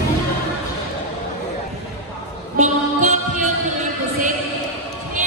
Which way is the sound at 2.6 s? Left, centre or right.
Right.